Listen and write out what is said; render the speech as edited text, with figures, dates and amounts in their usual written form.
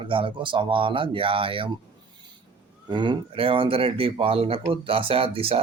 వర్గాలకు సమాన న్యాయం. రేవంత్ రెడ్డి పాలనకు దశ దిశ.